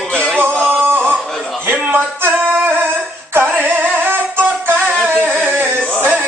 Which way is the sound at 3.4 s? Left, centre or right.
Right.